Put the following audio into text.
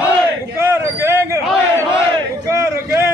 Bokaro gang, Bokaro gang.